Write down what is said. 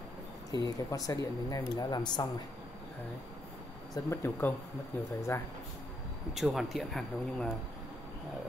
Thì cái con xe điện mình nay mình đã làm xong rồi. Đấy. Rất mất nhiều công, mất nhiều thời gian, cũng chưa hoàn thiện hẳn đâu, nhưng mà.